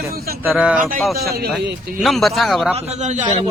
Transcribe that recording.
तर पाहू शकता. नंबर सांगा बरं आपला.